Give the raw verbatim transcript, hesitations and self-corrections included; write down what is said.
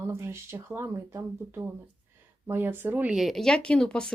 Вона вже з чехлами, і там бутони. Моя церулія. Я кину посилання.